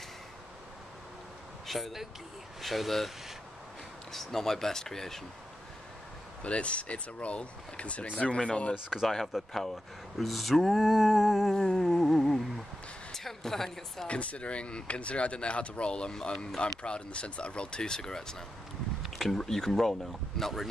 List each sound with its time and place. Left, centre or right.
1.7 s speech: centre
4.1 s speech: centre
6.4 s speech: left
9.3 s speech: centre
11.5 s humming: centre
13.1 s speech: centre
14.0 s speech: left; by 20.6 s centre